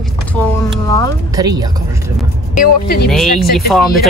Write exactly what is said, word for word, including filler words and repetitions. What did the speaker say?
Två och en halv. Tre kanske till och med. Vi åkte typ Nej, fan det.